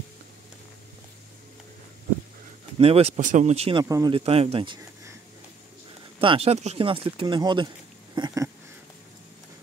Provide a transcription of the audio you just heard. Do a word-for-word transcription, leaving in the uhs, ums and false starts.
Не виспався вночі, напевно, літає вдень. Та, ще трошки наслідків негоди.